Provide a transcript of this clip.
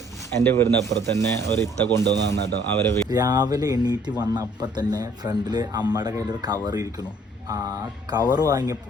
എന്റെ വീടിന്റെ അപ്പുറത്ത് തന്നെ ഒരു ഇത്ത കൊണ്ടുവന്ന് തന്നാട്ടോ. അവരെ രാവിലെ എണീറ്റ് വന്ന അപ്പം തന്നെ ഫ്രണ്ടിൽ അമ്മയുടെ കയ്യിലൊരു കവർ ഇരിക്കണു. ആ കവർ വാങ്ങിയപ്പോൾ.